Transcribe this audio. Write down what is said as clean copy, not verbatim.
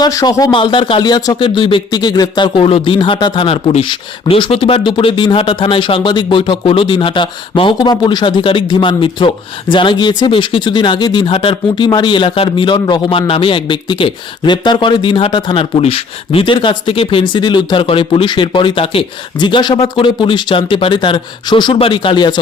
সহ মালদার কালিয়াচকের দুই ব্যক্তিকে গ্রেপ্তার করল দিনহাটা থানার পুলিশ। বৃহস্পতিবার দুপুরে দিনহাটা থানায় সাংবাদিক বৈঠক করল দিনহাটা মহকুমা পুলিশ আধিকারিক ধীমান মিত্র। জানা গিয়েছে, বেশ কিছুদিন আগে দিনহাটার পুঁটিমারি এলাকার মিলন রহমান নামে এক ব্যক্তিকে গ্রেপ্তার করে দিনহাটা থানার পুলিশ। ধৃতের কাছ থেকে ফেন্সিডিল উদ্ধার করে পুলিশ। এরপরই তাকে জিজ্ঞাসাবাদ করে পুলিশ জানতে পারে তার শ্বশুরবাড়ি কালিয়াচক।